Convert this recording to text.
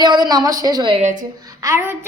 আমাদের নামাজ শেষ হয়ে গেছে। আর হচ্ছে।